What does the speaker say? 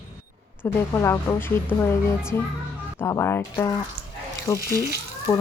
তো দেখো লাউটাও সিদ্ধ হয়ে গেছে। তো আবার একটা সবজি।